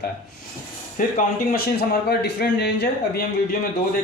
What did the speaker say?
है। फिर counting machine हमारे पास डिफरेंट रेंज है, अभी हम वीडियो में दो देख।